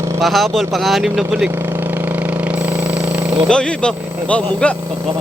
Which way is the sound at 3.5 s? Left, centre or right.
Centre.